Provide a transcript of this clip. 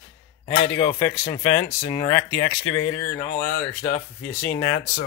I had to go fix some fence and wreck the excavator and all that other stuff, if you've seen that. So